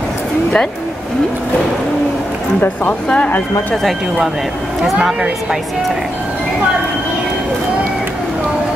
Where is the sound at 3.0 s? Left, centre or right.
Left.